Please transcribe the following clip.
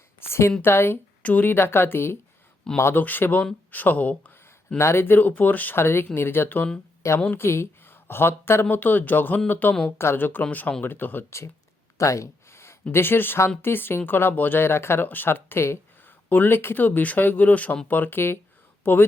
ছিনতাই, চুরি, ডাকাতি, মাদক সেবন সহ নারীদের উপর শারীরিক নির্যাতন, এমনকি হত্যার মতো জঘন্যতম কার্যক্রম সংঘটিত হচ্ছে। তাই দেশের শান্তি শৃঙ্খলা বজায় রাখার স্বার্থে উল্লেখিত বিষয়গুলো সম্পর্কে।